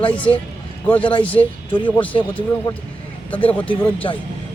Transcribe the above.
জ্বালাইছে, ঘর জ্বালাইছে, চুরি করছে, ক্ষতিপূরণ করছে, তাদের ক্ষতিপূরণ চাই।